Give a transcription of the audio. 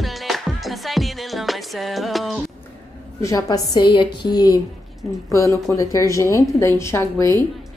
Já passei aqui um pano com detergente, daí enxaguei.